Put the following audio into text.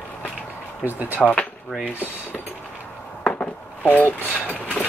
Here's the top brace bolt.